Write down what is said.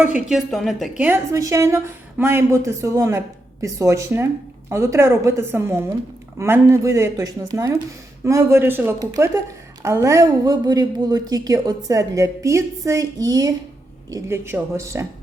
Трохи тісто не таке, звичайно, має бути солоне пісочне, але то треба робити самому. У мене не вийде, я точно знаю. Ну, я вирішила купити, але у виборі було тільки оце для піци і для чого ще?